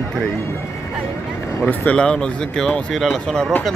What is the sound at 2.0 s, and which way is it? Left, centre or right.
Speech, centre.